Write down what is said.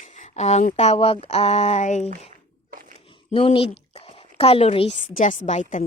Ang tawag ay no need calories, just vitamin.